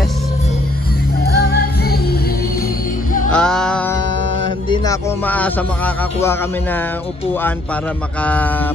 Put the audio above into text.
Hindi na ako maasa makakakuha kami ng upuan para maka.